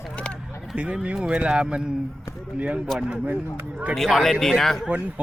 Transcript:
ถึงไอ้มิวเวลามันเลี้ยงบอลเนี่ยมัน วันนี้ออนเล่นดีนะ พ้น